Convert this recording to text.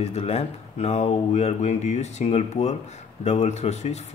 Is the lamp. Now we are going to use single pole double throw switch.